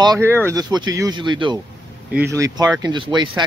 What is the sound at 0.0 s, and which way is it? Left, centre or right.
Speech, centre.